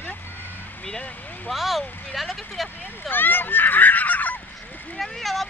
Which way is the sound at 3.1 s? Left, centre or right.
Left.